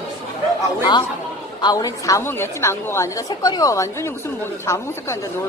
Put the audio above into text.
아, 오렌지. 아, 오렌지 자몽이었지? 망고가 아니라 색깔이 완전히 무슨 뭐 자몽 색깔인데. 너.